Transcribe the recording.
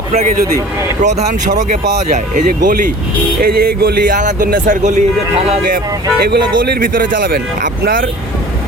আপনাকে যদি প্রধান সড়কে পাওয়া যায়, এই যে গলি, এই যে এই গলি, আলাতুন্নেসার গলি, এই যে থানা গ্যাপ, এগুলো গলির ভিতরে চালাবেন। আপনার।